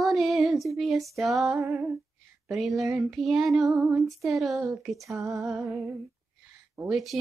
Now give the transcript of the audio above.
Wanted to be a star, but he learned piano instead of guitar, which.